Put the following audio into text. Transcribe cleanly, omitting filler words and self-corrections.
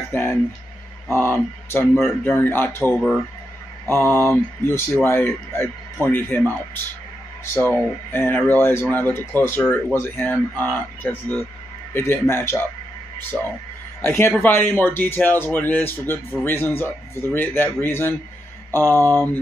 Then, so during October, you'll see why I pointed him out. So, and I realized when I looked at closer, it wasn't him because it didn't match up. So, I can't provide any more details of what it is for that reason.